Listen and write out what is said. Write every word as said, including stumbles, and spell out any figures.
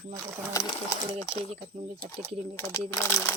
কাঁচামরিচ শেষ করে গেছে। এই যে কাঁচামরিচ চারটে ক্রিম ক্র্যাকার দিয়ে দিলাম।